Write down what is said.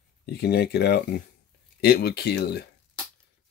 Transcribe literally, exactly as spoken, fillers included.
You can yank it out and it will kill.